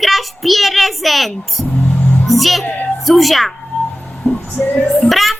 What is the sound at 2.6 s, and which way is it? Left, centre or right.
Speech, left.